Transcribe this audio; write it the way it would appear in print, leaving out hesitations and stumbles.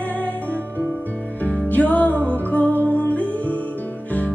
You're calling.